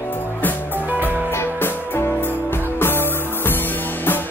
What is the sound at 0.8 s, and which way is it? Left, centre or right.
Music, right.